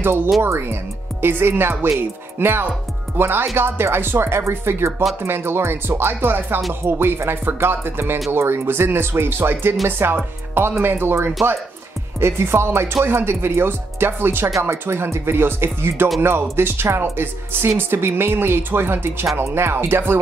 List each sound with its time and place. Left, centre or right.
0.5 s speech: right